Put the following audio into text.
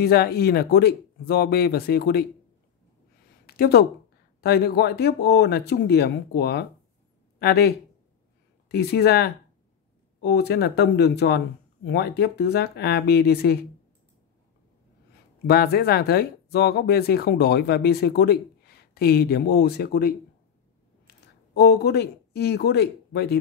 Suy ra Y là cố định do B và C cố định. Tiếp tục, thầy lại gọi tiếp O là trung điểm của AD. Thì suy ra O sẽ là tâm đường tròn ngoại tiếp tứ giác ABDC. Và dễ dàng thấy do góc BC không đổi và BC cố định thì điểm O sẽ cố định. O cố định, Y cố định, vậy thì.